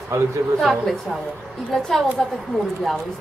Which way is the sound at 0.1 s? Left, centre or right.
Right.